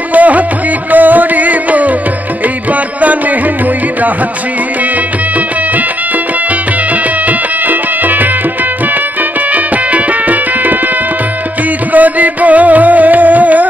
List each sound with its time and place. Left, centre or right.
0.1 s music: right
7.2 s music: right
9.5 s music: right
11.9 s music: right